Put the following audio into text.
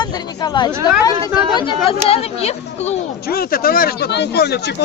Олександр Ніколаївич, давайте сьогодні заселимо їх в клуб. Чуєте, товариш подполковник чи